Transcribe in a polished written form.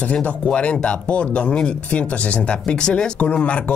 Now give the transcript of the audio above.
840 por 2160 píxeles, con un marco